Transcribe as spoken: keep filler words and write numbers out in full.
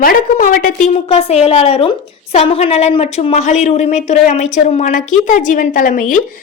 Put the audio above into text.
வடக்கு மாவட்ட திமுக செயலாளரும் சமூக நலன் மற்றும் மகளிர் உரிமைத்துறை அமைச்சருமான கீதா ஜீவன் தலைமையில்.